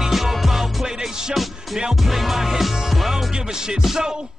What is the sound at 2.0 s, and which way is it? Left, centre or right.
Music, centre.